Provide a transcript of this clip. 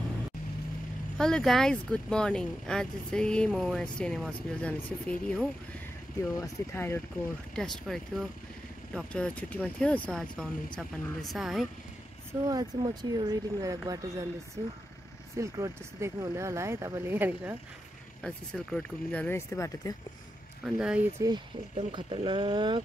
Hello guys, good morning. आज चाहिँ म एसटिएनएम हस्पिटल जाँदैछु फेरि हो। त्यो अस्ति थाइरोइडको टेस्ट गरेको थियो, डक्टर छुट्टीमा थियो, सो आज आउनुहुन्छ भन्नुहुँदैछ है। सो आज म चाहिँ यो रेलिङ गरेको बाटो जाँदैछु, सिल्क रोड जस्तो देख्नुहुँदै होला है तपाईँले यहाँनिर। अस्ति सिल्क रोड घुम्नु जाँदा यस्तै बाटो थियो। अन्त यो चाहिँ एकदम खतरनाक।